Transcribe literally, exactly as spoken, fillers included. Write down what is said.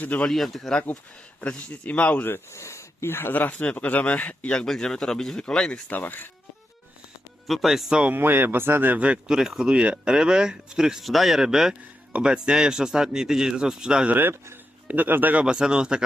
Dowaliłem tych raków, rasicznic i małży. I zaraz w sumie pokażemy, jak będziemy to robić w kolejnych stawach. Tutaj są moje baseny, w których hoduję ryby, w których sprzedaję ryby. Obecnie, jeszcze ostatni tydzień to są sprzedaży ryb. I do każdego basenu taka